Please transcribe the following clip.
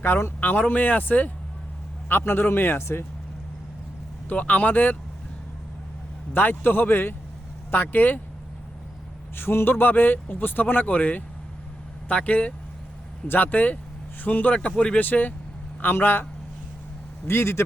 কারণ আমারও মেয়ে আছে, আপনাদেরও মেয়ে আছে। তো আমাদের দায়িত্ব হবে তাকে সুন্দরভাবে উপস্থাপনা করে তাকে যাতে সুন্দর একটা পরিবেশে আমরা দিয়ে দিতে।